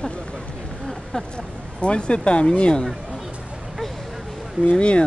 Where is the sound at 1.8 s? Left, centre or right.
Left.